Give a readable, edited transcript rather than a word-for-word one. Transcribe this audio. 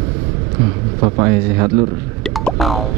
Bapaknya sehat, lur.